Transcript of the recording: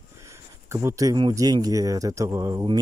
Как будто ему деньги от этого.